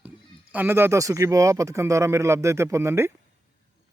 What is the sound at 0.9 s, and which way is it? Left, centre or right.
Speech, right.